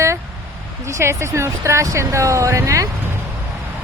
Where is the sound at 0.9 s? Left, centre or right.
Right.